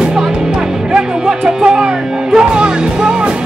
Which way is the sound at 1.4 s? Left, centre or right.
Centre.